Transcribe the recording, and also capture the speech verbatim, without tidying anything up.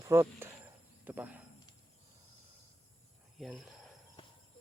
Fruit. Ito pa. Yan.